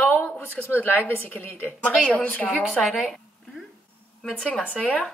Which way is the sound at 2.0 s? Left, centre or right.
Left.